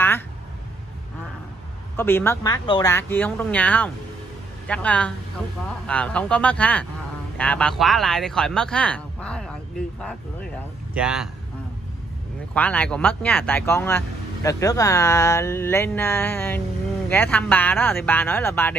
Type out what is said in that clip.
Có bị mất mát đồ đạc gì không trong nhà không? Chắc không có. À, không có mất ha. Bà khóa lại thì khỏi mất ha. Khóa lại đi phá cửa rồi. Dạ. Khóa lại còn mất nha. Tại con đợt trước lên ghé thăm bà đó thì bà nói là bà.